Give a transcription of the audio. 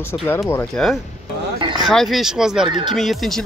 Ruxsatlari bor aka. Hayfi ishqibozlarga 2007-yil.